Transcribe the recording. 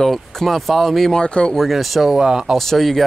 So come on, follow me, Marco. We're gonna show, I'll show you guys.